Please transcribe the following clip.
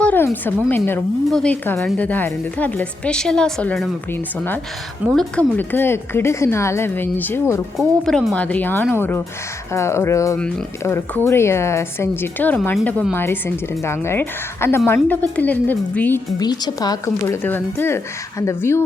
அம்சமும் என்னை ரொம்பவே கவர்ந்ததாக இருந்தது. அதில் ஸ்பெஷலாக சொல்லணும் அப்படின்னு சொன்னால், முழுக்க முழுக்க கிடுகுனால் வெஞ்சு ஒரு கோபுரம் மாதிரியான ஒரு ஒரு ஒரு கூரையை செஞ்சுட்டு ஒரு மண்டபம் மாதிரி செஞ்சுருந்தாங்க. அந்த மண்டபத்திலிருந்து பீச்சை பார்க்கும் பொழுது வந்து அந்த வியூ.